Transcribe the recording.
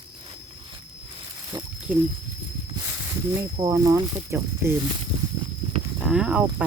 เจาะกิน กินไม่พอหนอนก็เจาะตื่ม หาเอาไป